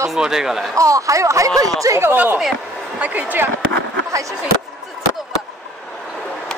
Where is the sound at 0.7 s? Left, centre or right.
Right.